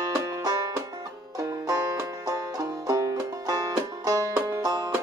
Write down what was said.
(no speech)